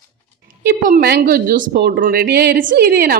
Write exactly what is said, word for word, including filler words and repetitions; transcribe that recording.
இப்போ mango juice பவுடரும் ready ஆயிருச்சு. இதையை நான்.